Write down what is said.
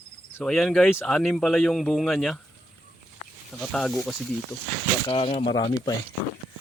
So ayan guys, anim pala yung bunga niya. Nakatago kasi dito. Baka nga marami pa eh.